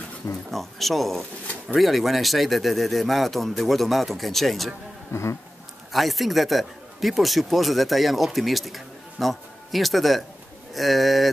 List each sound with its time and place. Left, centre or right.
0.5 s a man's voice: centre
5.1 s speech: left
5.9 s a man's voice: centre